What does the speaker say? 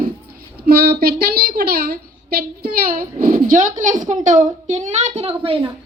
మా పెద్దన్నయ్య కూడా పెద్ద జోకులు వేసుకుంటూ తిన్నా తినకపోయినా.